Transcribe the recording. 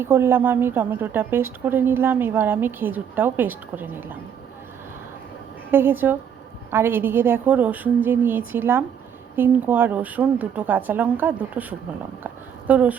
করলাম, আমি টমেটোটা পেস্ট করে নিলাম। এবার আমি খেজুরটাও পেস্ট করে নিলাম, দেখেছো? আর এদিকে দেখো রসুন যে নিয়েছিলাম, 3 কোয়া রসুন, দুটো কাঁচা লঙ্কা, দুটো শুকনো লঙ্কা। তো রসুন।